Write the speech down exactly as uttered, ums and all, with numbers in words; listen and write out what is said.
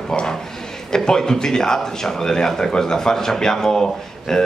Po', no? E poi tutti gli altri hanno delle altre cose da fare, ci abbiamo eh,